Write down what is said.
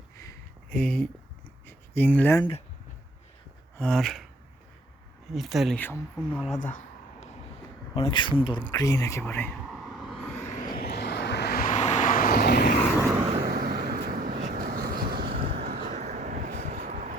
এই ইংল্যান্ড আর ইতালি সম্পূর্ণ আলাদা, অনেক সুন্দর গ্রিন একেবারে।